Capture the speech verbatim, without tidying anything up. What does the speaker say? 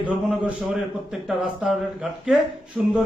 ধর্মনগর শহরের প্রত্যেকটা রাস্তার ঘাটকে সুন্দর।